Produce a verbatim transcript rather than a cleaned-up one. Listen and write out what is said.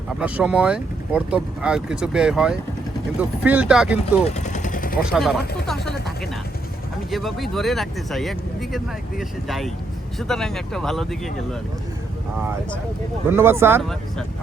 আপনার সময়, অর্থ আহ, কিছু ব্যয় হয়, কিন্তু ফিলটা কিন্তু অসাধারণ। অর্থ তো আসলে থাকে না, আমি যেভাবেই ধরে রাখতে চাই একদিকে না একদিকে সে যাই, সুতরাং একটা ভালো দিকে গেল আর কি। আচ্ছা, ধন্যবাদ স্যার। ধন্যবাদ স্যার।